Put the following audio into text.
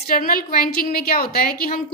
external quenching में क्या होता है कि हम